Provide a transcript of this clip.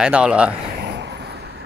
来到了。